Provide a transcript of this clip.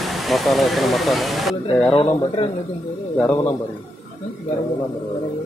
மசாலா எத்தனை மசாலா? இரவெல்லாம் பாருங்க, இரவெல்லாம் பாருங்க, இரவெல்லாம் பாருங்க.